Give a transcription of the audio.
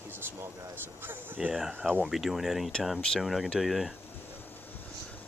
He's a small guy, so. Yeah, I won't be doing that anytime soon, I can tell you that.